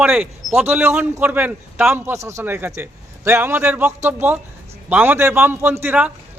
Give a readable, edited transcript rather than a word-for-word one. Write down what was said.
পরে পদলেহন করবেন ট্রাম্প প্রশাসনের কাছে। তাই আমাদের বক্তব্য, আমাদের বামপন্থীরা।